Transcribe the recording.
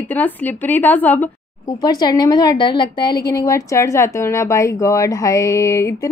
इतना स्लिपरी था सब। ऊपर चढ़ने में थोड़ा डर लगता है, लेकिन एक बार चढ़ जाते हो ना, बाई गॉड हाय।